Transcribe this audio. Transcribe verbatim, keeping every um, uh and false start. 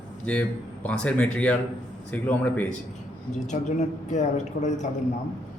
যে বাঁশের মেটেরিয়াল, সেগুলো আমরা পেয়েছি। যে চারজনকে অ্যারেস্ট করা হয়েছে তাদের নাম?